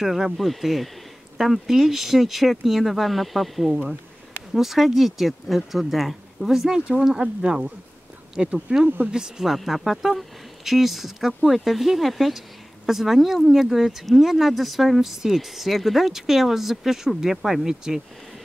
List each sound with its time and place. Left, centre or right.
0.0 s speech: centre
8.8 s speech: right
9.1 s speech: centre
9.5 s speech: centre